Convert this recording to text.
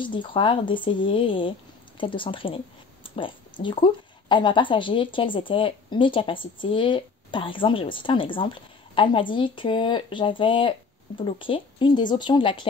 D'y croire, d'essayer et peut-être de s'entraîner. Bref, du coup, elle m'a partagé quelles étaient mes capacités. Par exemple, je vais vous citer un exemple. Elle m'a dit que j'avais bloqué une des options de la clé.